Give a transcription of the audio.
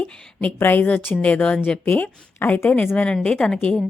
నీకు ప్రైజ్ వచ్చింది ఏదో అని చెప్పి. అయితే నిజమేనండి, తనకి.